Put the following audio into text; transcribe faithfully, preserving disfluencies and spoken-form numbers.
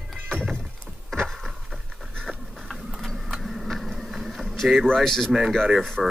Jade Rice's men got here first.